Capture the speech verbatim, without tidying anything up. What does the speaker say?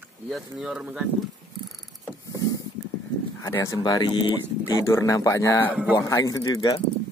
Iya, senior menggantung. Ada yang sembari tidur nampaknya buang angin juga.